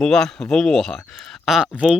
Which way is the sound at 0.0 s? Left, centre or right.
Centre.